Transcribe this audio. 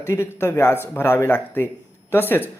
अतिरिक्त व्याज भरावे लागते. तसेच.